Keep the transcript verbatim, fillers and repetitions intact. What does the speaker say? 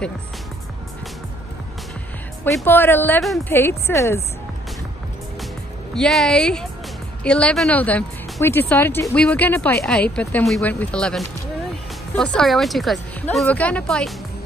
Things. We bought eleven pizzas. Yay. eleven of them. We decided to, we were going to buy eight, but then we went with eleven. Oh, sorry, I went too close. No, we were going to buy.